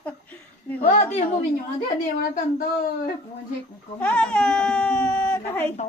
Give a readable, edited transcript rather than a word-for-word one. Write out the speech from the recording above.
Ua twb yog muaj me nyuam no thiab nej ua paj ntau, kuv ntshe kuv kov. Koj hais.